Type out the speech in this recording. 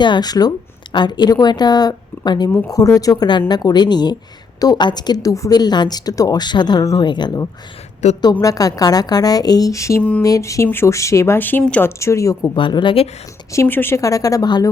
আসলো আর এরকম একটা মানে মুখরোচক রান্না করে নিয়ে তো আজকের দুপুরের লাঞ্চটা তো অসাধারণ হয়ে গেল। তো তোমরা কারা কারা এই শিম সর্ষে বা শিম চচ্চড়িও খুব ভালো লাগে, শিম সর্ষে কারা কারা ভালো।